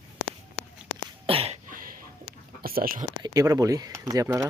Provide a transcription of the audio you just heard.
আচ্ছা, এবারে বলি যে আপনারা।